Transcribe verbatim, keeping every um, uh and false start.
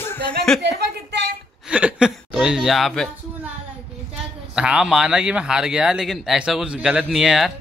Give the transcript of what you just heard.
गगन तेरे पास कितना है? तो यहाँ पे हाँ माना कि मैं हार गया, लेकिन ऐसा कुछ गलत नहीं है यार।